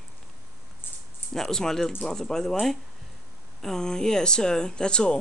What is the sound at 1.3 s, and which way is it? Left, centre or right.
Speech, centre.